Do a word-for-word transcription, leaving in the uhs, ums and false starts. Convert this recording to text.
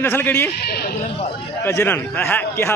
नस्ल केड़ी है? कजरन। है क्या।